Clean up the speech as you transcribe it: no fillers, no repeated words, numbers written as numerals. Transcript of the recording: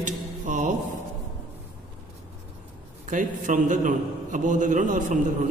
Of kite from the ground, above the ground or from the ground.